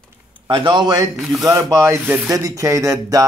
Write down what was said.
As always, you gotta buy the dedicated